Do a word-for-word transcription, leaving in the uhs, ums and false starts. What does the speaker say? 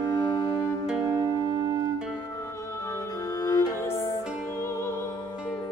(no speech)